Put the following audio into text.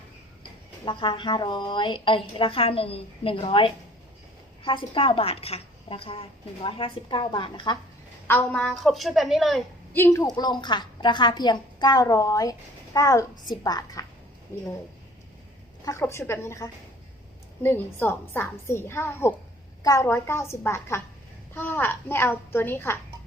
ราคา500เอ้ยราคา159 บาทค่ะ ราคา 159 บาทนะคะ เอามาครบชุดแบบนี้เลย ยิ่งถูกลงค่ะ ราคาเพียง 990 บาทค่ะ นี่เลย ถ้าครบชุดแบบนี้นะคะ 1 2 3 4 5 6 990 บาทค่ะ ถ้าไม่เอาตัวนี้ค่ะ